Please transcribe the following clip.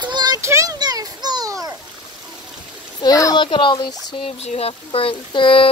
What I came there for. Ooh, look at all these tubes you have to break through.